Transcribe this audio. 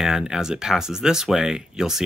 And as it passes this way, you'll see